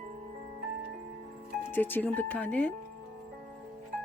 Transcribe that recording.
이제 지금부터는.